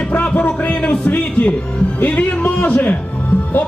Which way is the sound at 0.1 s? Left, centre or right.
Left.